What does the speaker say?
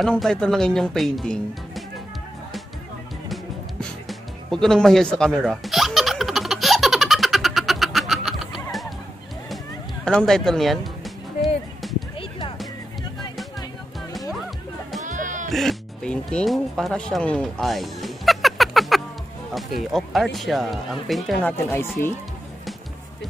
Anong title ng inyong painting? Huwag ka nang mahiya sa camera. Anong title niyan? Painting, para siyang eye. Okay, op art siya. Ang painter natin ay si?